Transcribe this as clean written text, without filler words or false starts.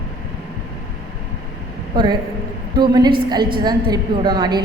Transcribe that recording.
ஒரு 2 மினிட்ஸ் கழித்து தான் திருப்பி விடணும். அடியில்.